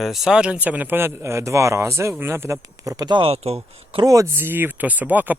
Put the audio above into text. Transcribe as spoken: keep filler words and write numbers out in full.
Саджанцями, напевно, два рази. Вона пропадала, то крот з'їв, то собака.